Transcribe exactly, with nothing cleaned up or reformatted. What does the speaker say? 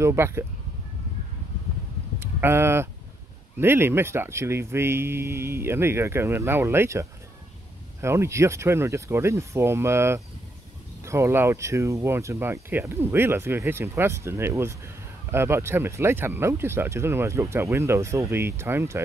Go back. Uh, nearly missed actually the. I nearly got an hour later. I only just train I just got in from uh, Carlisle to Warrington Bank Quay. I didn't realise we were hitting Preston. It was uh, about ten minutes late. I hadn't noticed that. Just only when I looked out window, saw the timetable.